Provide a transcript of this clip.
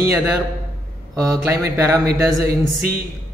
Other climate parameters in sea.